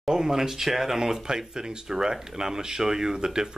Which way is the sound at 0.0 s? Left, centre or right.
Centre.